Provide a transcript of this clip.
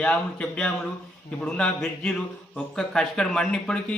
డ్యాములు, చెక్ డ్యాములు, ఇప్పుడున్న బ్రిడ్జిలు ఒక్క కష్కర్ మన్ని ఇప్పటికీ.